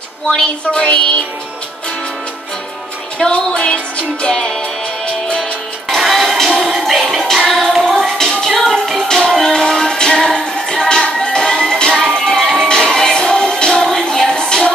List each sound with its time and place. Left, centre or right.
0.3 s music: left
3.3 s music: left
5.9 s music: centre
6.5 s music: centre